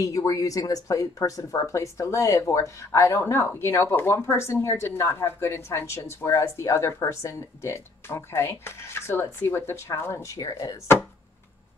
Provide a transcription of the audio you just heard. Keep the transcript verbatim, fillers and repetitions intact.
You were using this place, person for a place to live, or I don't know, you know, but one person here did not have good intentions, whereas the other person did. Okay, so let's see what the challenge here is.